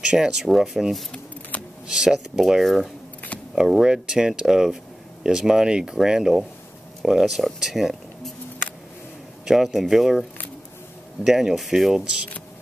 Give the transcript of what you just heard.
Chance Ruffin, Seth Blair, a red tint of Yasmani Grandal. Well, that's a tint. Jonathan Villar, Daniel Fields,